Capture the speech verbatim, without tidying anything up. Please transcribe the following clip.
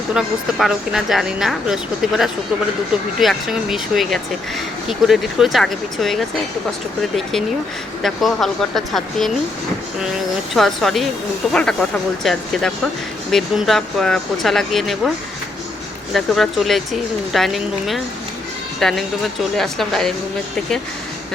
তোমরা বুঝতে পারো কি না জানি না, বৃহস্পতিবার আর শুক্রবারে দুটো ভিডিও একসঙ্গে মিস হয়ে গেছে। কি করে এডিট করেছে আগে পিছিয়ে হয়ে গেছে, একটু কষ্ট করে দেখে নিও। দেখো হলঘরটা ছাদ দিয়ে নিই, সরি উল্টো পাল্টা কথা বলছে আজকে। দেখো বেডরুমটা পোছা লাগিয়ে নেব। দেখো এবার চলে এসেছি ডাইনিং রুমে, ডাইনিং রুমে চলে আসলাম। ডাইনিং রুমের থেকে।